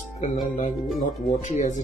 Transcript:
And not watery as